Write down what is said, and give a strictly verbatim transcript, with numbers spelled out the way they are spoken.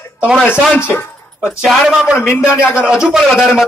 તમારો અહેસાન છે. પણ ચારમાં પણ મીંડાની આગળ હજુ પણ વધારે મત.